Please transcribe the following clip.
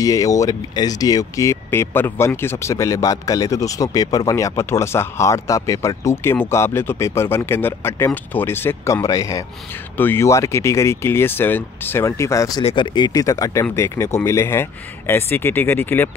और SDO की paper 1 की सबसे पहले बात कर लेते हैं दोस्तों। पेपर 1 यहाँ पर थोड़ा सा हार्ड था पेपर 2 के मुकाबले, तो पेपर 1 के अंदर अटेम्प्ट थोड़े से कम रहे हैं। तो UR category के लिए 75 से लेकर 80 तक अटेम्प्ट देखने को मिले हैं। SC category के लिए